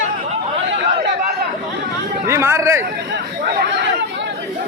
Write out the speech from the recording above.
നീ മാറേ.